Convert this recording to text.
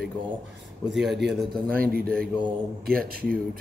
goal, with the idea that the 90-day goal gets you